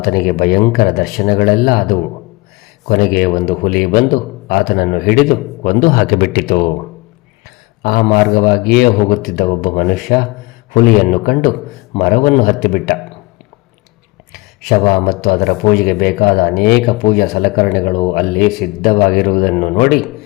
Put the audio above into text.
ಆತನಿಗೆ ಭಯಂಕರ ದರ್ಶನಗಳೆಲ್ಲ ಆದವು. ಕೊನೆಗೆ ಒಂದು ಹುಲಿ ಬಂದು ಆತನನ್ನು ಹಿಡಿದು ಕೊಂದು ಹಾಕಿಬಿಟ್ಟಿತು. ಆ ಮಾರ್ಗವಾಗಿಯೇ ಹೋಗುತ್ತಿದ್ದ ಒಬ್ಬ ಮನುಷ್ಯ ಹುಲಿಯನ್ನು ಕಂಡು ಮರವನ್ನು ಹತ್ತಿಬಿಟ್ಟ. ಶವ ಮತ್ತು ಅದರ ಪೂಜೆಗೆ ಬೇಕಾದ ಅನೇಕ ಪೂಜಾ ಸಲಕರಣೆಗಳು ಅಲ್ಲಿ ಸಿದ್ಧವಾಗಿರುವುದನ್ನು ನೋಡಿ.